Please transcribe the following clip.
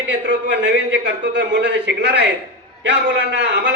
नेतृत्व, नवीन जे कर्तृत्व मुलं जे शिकणार आहेत, त्या मुलांना आम्हाला.